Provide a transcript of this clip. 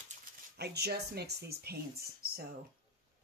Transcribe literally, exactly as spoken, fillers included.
I just mixed these paints, so.